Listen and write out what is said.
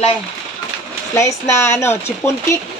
Slice na ano, chiffon cake.